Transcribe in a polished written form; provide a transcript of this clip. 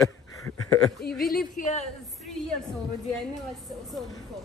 We live here 3 years already. I never saw before.